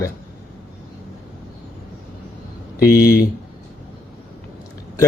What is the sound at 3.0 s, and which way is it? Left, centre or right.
Speech, left.